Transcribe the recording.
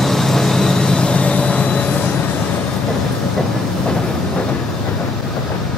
(no speech)